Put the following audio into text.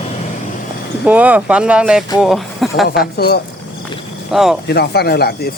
ปูฝันว่างใดปู เขาว่าฟันซัว เอ้า พี่น้องฟังในหลักที่